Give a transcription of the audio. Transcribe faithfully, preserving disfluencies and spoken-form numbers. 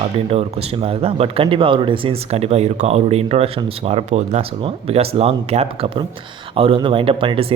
அப்படின்ற ஒரு question mark தான். பட் கண்டிப்பாக அவருடைய சீன்ஸ் கண்டிப்பாக இருக்கும். அவருடைய இன்ட்ரோடக்ஷன்ஸ் வரப்போகுது தான் சொல்லுவோம். Because long கேப்புக்கு அப்புறம் அவர் வந்து வைண்ட் அப் பண்ணிவிட்டு.